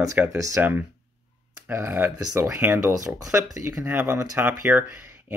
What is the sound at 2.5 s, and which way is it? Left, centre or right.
Speech, right.